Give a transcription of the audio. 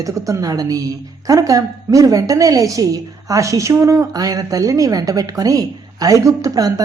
వెతుకుతున్నాడని. కనుక మీరు వెంటనే లేచి ఆ శిశువును ఆయన తల్లిని వెంటబెట్టుకొని ఐగుప్తు ప్రాంతానికి.